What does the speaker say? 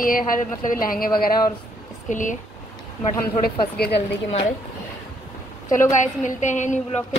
ये हर मतलब लहंगे वगैरह और इसके लिए, बट हम थोड़े फंस गए जल्दी के मारे। चलो गाइस मिलते हैं न्यू ब्लॉग के।